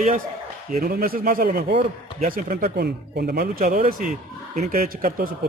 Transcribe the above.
Y en unos meses más a lo mejor ya se enfrenta con demás luchadores y tienen que checar todo su